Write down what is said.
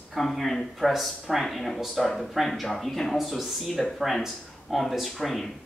Come here and press print and it will start the print job. You can also see the print on the screen.